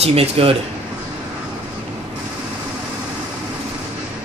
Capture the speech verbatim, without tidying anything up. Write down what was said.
Teammate's good.